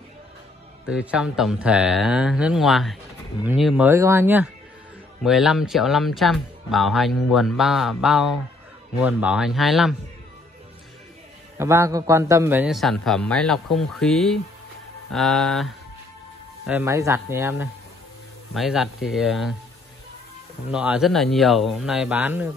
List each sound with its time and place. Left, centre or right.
0.8 s speech: centre
11.5 s speech: centre
20.7 s speech: centre